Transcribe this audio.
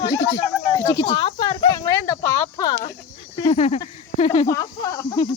கிச்சு கிச்சு கிச்சு. பாப்பா இருக்காங்களே, இந்த பாப்பா. பாப்பா.